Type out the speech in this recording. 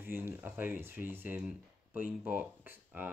Reviewing a Five Nights at Freddy's blind box.